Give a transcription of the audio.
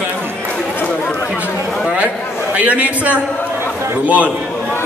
Confusion. All right. And your name, sir? Ramon.